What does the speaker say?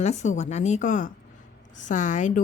ละส่วนอันนี้ก็ สายด